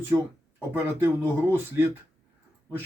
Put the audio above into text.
Цю оперативну гру слід, ну,